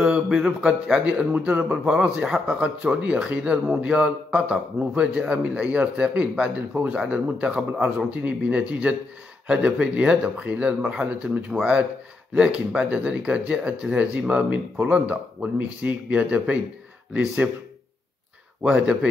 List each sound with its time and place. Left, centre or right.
0.0 s a man's voice: centre
1.3 s a man's voice: centre
1.6 s a man's voice: centre
12.4 s a man's voice: centre
18.6 s a man's voice: centre